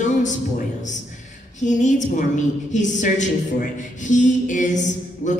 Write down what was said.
Own spoils. He needs more meat. He's searching for it. He is looking.